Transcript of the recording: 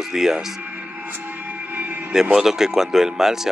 Días. De modo que cuando el mal se